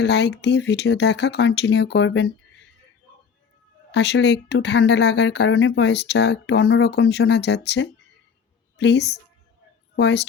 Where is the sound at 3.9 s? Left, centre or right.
Left.